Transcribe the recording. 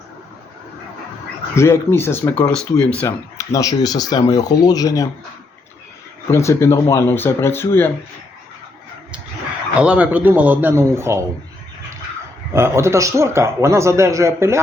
Вже як місяць ми користуємося нашою системою охолодження. В принципі, нормально все працює. Але ми придумали одне ноу-хау. От ця шторка, вона задержує пиляку.